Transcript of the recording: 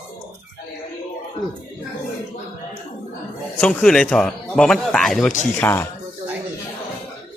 ส่งคือเลยเถอะ บอกมันตายเลยว่าขี้ข้า